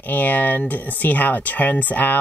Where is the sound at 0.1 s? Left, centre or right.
Left.